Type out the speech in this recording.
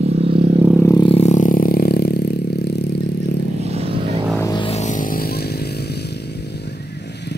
(no speech)